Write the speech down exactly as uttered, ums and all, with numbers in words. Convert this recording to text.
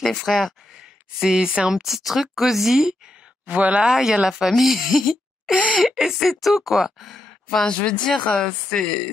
les frères. C'est, c'est un petit truc cosy. Voilà, il y a la famille. Et c'est tout, quoi. Enfin, je veux dire, euh, c'est,